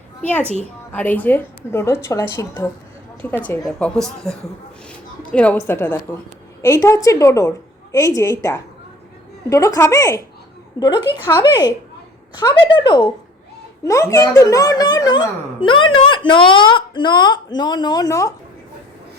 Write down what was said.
পেঁয়াজি, আর এই যে ডোডোর ছোলা সিদ্ধ, ঠিক আছে। এই দেখো অবস্থা, দেখো এর অবস্থাটা দেখো। এইটা হচ্ছে ডোডোর, এই যে এইটা। ডোডো খাবে? ডোডো কি খাবে? খাবে ডোডো? নো কিন্তু, no no no no no no no no no no.